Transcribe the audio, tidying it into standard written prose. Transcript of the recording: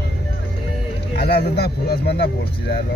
حالا از من نپرسید الان.